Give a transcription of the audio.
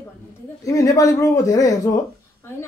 तिमी नेपाली ब्रोको धेरै हेर्छौ हो? होइन।